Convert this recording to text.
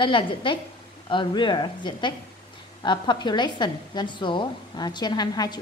Đây là diện tích, area, diện tích, population, dân số, trên 22 triệu.